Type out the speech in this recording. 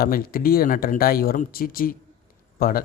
தமிழ் திடீரென ட்ரெண்டாகி வரும் சீச்சி பாடல்.